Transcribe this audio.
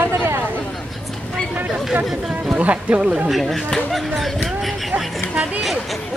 वाटे।